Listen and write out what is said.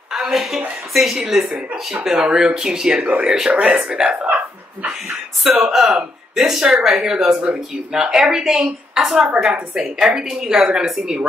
I mean, see, she listen. She feeling real cute. She had to go over there and show her husband, that's all. So, this shirt right here, though, is really cute. Now, everything, that's what I forgot to say. Everything you guys are going to see me